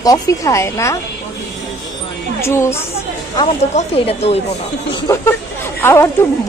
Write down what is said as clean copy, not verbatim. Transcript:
Coffee খায় না juice. আমার তো কফি এটা তো হইব না, আমার তো।